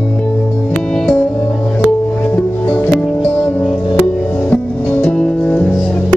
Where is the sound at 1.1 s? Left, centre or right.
Left.